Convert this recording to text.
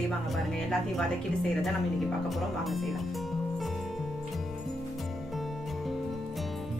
செய்வாங்க பாருங்க. எல்லாத்தையும் வதக்கிட்டு செய்யறதை நம்ம இன்னைக்கு பார்க்க போறோம். வாங்க செய்யலாம்.